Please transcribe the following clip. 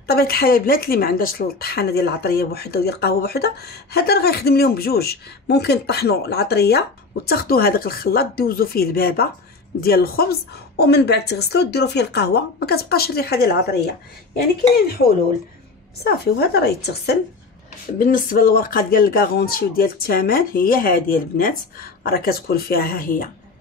طبيعة الحال البنات اللي ما عندهاش الطحانه ديال العطريه بوحدها وديال القهوة بوحدها، هذا راه غيخدم لهم بجوج. ممكن تطحنوا العطريه وتاخذوا هذاك الخلاط دوزوا فيه البابه ديال الخبز، ومن بعد تغسلوه ديروا فيه القهوة، ما كتبقاش الريحة ديال العطريه. يعني كاينين حلول صافي. وهذا راه يتغسل. بالنسبة للورقه ديال ال garantie وديال الثمن هي هذه البنات، راه كتكون فيها ها هي.